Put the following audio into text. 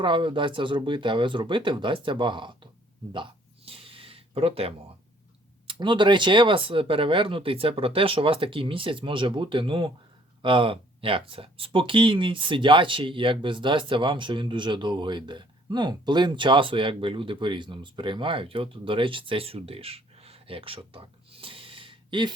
Вдасться зробити, але зробити вдасться багато. Да. Про те мова. Ну, до речі, Евас перевернутий, це про те, що у вас такий місяць може бути, ну, як це, спокійний, сидячий, якби здасться вам, що він дуже довго йде. Ну, плин часу, якби люди по-різному сприймають. От, до речі, це сюди ж, якщо так. І